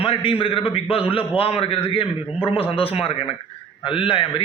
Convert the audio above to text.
மாதிரி டீம் இருக்கிறப்ப big pass உள்ளே போகாமல் இருக்கிறதுக்கே ரொம்ப ரொம்ப சந்தோஷமாக இருக்குது எனக்கு. நல்லா I'm very.